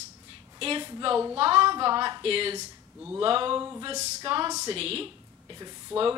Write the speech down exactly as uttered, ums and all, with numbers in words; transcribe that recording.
If the lava is low viscosity, if it flows